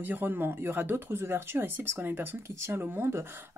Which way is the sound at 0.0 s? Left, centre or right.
Right.